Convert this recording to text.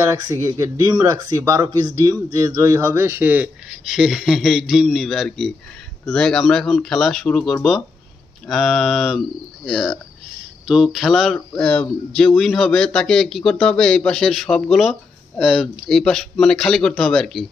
রাখছি, ডিম রাখছি, 12 পিস ডিম, যে জয়ী হবে সে এই ডিম নিবে আর কি। তো যাই হোক, আমরা এখন খেলা শুরু করব। তো খেলার যে উইন হবে তাকে কি করতে হবে, এই পাশের সবগুলো এই পাশ মানে খালি করতে হবে আর কি।